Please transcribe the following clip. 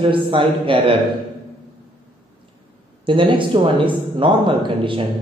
Side error. Then the next one is normal condition.